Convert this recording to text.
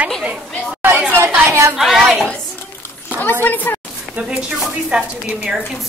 I need it. I have rice. The picture will be sent to the American.